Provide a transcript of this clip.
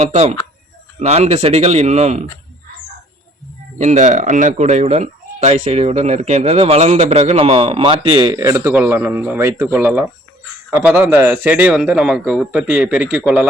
மொத்தம் 4 செடிகள் இன்னும் இந்த அன்னக்கூடையுடன் தாய் செடியுடன் இருக்கின்றது. வளர்ந்த பிறகு நம்ம மாற்றி எடுத்துக்கொள்ளலாம், நண்பா, வைத்து கொள்ளலாம். அப்போ தான் அந்த செடி வந்து நமக்கு உற்பத்தியை பெருக்கிக் கொள்ளலாம்.